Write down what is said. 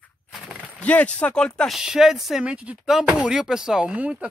Gente, sacola que tá cheia de semente de tamboril, pessoal. Muita